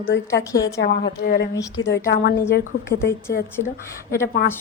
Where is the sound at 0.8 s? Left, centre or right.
Left.